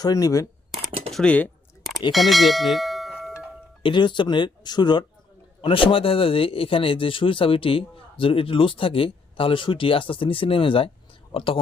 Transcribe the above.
সরিয়ে নেবেন। সরিয়ে এখানে যে আপনার এটি হচ্ছে আপনার সুই রড। অনেক সময় দেখা যায় যে এখানে যে সুই চাবিটি যদি এটি লুজ থাকে তাহলে সুইটি আস্তে আস্তে নিচে নেমে যায়, আর তখন।